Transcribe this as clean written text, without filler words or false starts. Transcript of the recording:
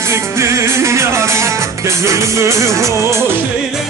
Yarim, gel gönlümü hoş eyle.